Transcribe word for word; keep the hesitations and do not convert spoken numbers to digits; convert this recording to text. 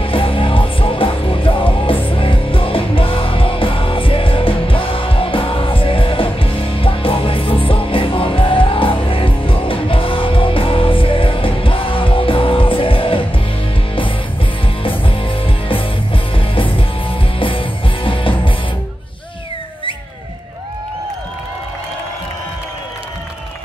Jdeme od Sobrachu do Úsvitu, málo nás je, málo nás je. Takovej tu jsou mimo realitu, málo nás je, málo nás je.